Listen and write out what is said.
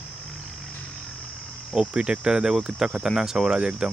OP tractor है, देखो कितना खतरनाक स्वराज एकदम।